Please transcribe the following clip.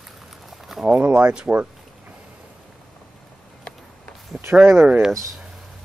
All the lights work. The trailer is.